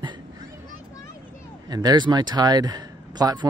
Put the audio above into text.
And there's my tide platform.